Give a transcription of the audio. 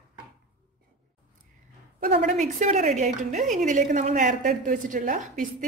അപ്പോൾ നമ്മുടെ മിക്സ് ഇവിടെ റെഡി ആയിട്ടുണ്ട്. ഇനി ഇതിലേക്ക് നമ്മൾ നേരത്തെ എടുത്ത് വെച്ചിട്ടുള്ള പിസ്ത